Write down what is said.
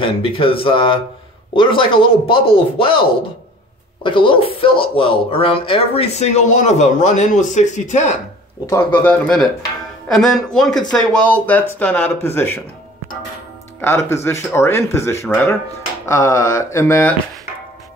Because, well, there's like a little bubble of weld, like a little fillet weld around every single one of them run in with 60/10. We'll talk about that in a minute. And then one could say, well, that's done out of position. Out of position, or in position rather, and that